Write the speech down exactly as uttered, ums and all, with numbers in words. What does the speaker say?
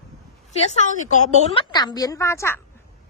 Phía sau thì có bốn mắt cảm biến va chạm.